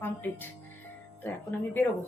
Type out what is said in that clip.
Complete. তো এখন আমি বেরোবো।